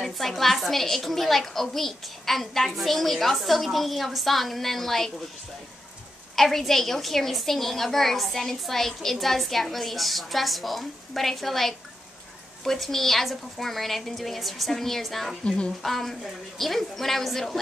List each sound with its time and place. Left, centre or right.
0.0 s a woman's voice: centre
6.3 s a woman's voice: centre
15.4 s speech: centre
15.8 s a woman's voice: centre